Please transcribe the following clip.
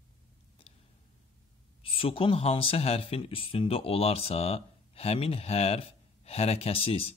Sukun hansı hərfin üstündə olarsa, həmin hərf hərəkəsiz.